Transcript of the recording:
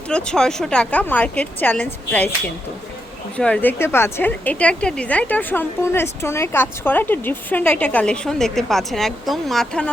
600 টাকা, market challenge price কিন্তু। দেখতে পাচ্ছেন এটা একটা ডিজাইন, এটা সম্পূর্ণ স্টোনের কাজ করা, এটা ডিফারেন্ট একটা কালেকশন দেখতে পাচ্ছেন, একদম মাথা।